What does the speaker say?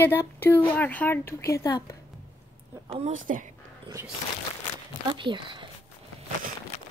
Get up to are hard to get up. We're almost there. Just up here.